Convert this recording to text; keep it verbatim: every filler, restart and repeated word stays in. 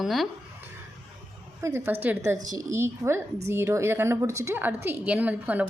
இப்போ இது ஃபஸ்ட்டு எடுத்தாச்சு. Equal zero. இதை கண்டுபிடிச்சிட்டு அடுத்து என் மதிப்பு கண்டுபிடிச்சி.